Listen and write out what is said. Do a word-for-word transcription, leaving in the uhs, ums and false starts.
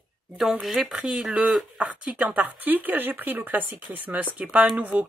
Donc j'ai pris le Arctic Antarctique, j'ai pris le Classic Christmas qui n'est pas un nouveau,